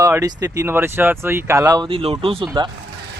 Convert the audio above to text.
2.5 ते 3 वर्षाचं ही कालावधी लोटून सुद्धा.